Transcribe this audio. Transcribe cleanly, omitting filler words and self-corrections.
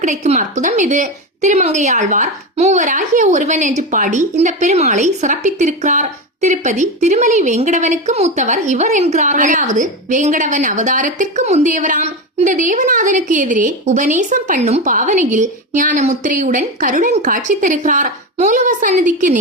கிடைக்கும் அற்புதம் இது. திருமங்கையாழ்வார் மூவராகிய ஒருவன் என்று பாடி இந்த பெருமாளை சிறப்பித்திருக்கிறார். திருப்பதி திருமலை வேங்கடவனுக்கு மூத்தவர் இவர் என்கிறார்கள். அதாவது வேங்கடவன் அவதாரத்திற்கு முந்தையவராம். இந்த தேவநாதனுக்கு எதிரே உபநேசம் பண்ணும் பாவனையில் ஞான முத்திரையுடன் கருடன் காட்சி தருகிறார். மூலவ சன்னதிக்கு